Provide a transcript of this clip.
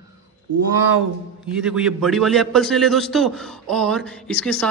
वाह, ये देखो, ये बड़ी वाली एप्पल स्नेल है दोस्तों। और इसके साथ।